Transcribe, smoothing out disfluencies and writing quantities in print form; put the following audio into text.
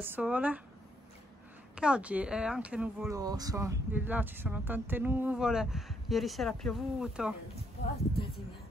Sole, che oggi è anche nuvoloso, di là ci sono tante nuvole, ieri sera ha piovuto.